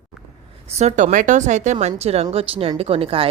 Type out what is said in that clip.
So tomatoes అయితే మంచి రంగు వచ్చినాయండి కొన్ని కాయలు.